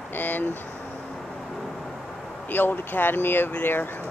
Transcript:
And the old academy over there.